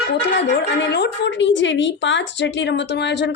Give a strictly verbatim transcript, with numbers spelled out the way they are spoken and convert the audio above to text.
કોથળા દોડ અને લોટફોટની જેવી પાંચ જેટલી રમતોનું આયોજન.